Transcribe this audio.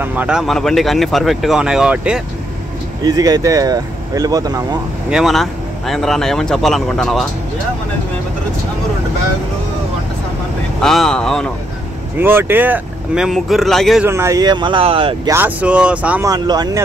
అనమాట. మన బండికి అన్ని పర్ఫెక్ట్గా ఉన్నాయి కాబట్టి ఈజీగా అయితే వెళ్ళిపోతున్నాము. ఇంకేమన్నా నాగేంద్ర అన్న ఏమని చెప్పాలనుకుంటున్నావా? అవును, ఇంకోటి మేము ముగ్గురు లగేజ్ ఉన్నాయి, మళ్ళా గ్యాస్ సామాన్లు అన్నీ.